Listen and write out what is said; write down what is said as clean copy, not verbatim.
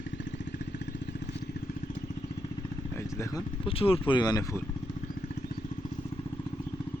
এই যে দেখুন প্রচুর পরিমাণে ফুল।